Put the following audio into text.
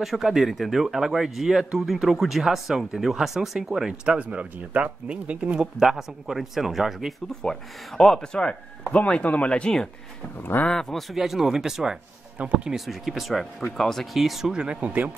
Da chocadeira, entendeu? Ela guardia tudo em troco de ração, entendeu? Ração sem corante, tá, Esmeraldinha, tá? Nem vem que não vou dar ração com corante pra você não, já joguei tudo fora. Ó, pessoal, vamos lá então dar uma olhadinha? Vamos lá, vamos assoviar de novo, hein, pessoal? Tá um pouquinho meio sujo aqui, pessoal, por causa que suja, né, com o tempo.